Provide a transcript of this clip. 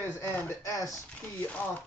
And SP.